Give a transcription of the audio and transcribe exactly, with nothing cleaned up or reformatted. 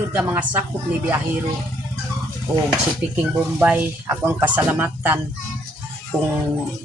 Ka mga sakop ni Biyahero o si Peking Bombay, ako ang pasalamatan kung.